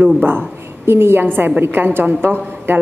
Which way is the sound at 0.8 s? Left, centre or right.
Right.